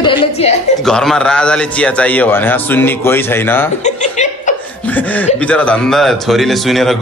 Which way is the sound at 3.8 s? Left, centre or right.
Left.